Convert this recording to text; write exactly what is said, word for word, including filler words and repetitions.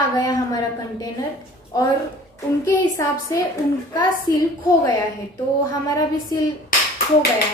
आ गया हमारा कंटेनर और उनके हिसाब से उनका सील खो गया है, तो हमारा भी सील खो गया।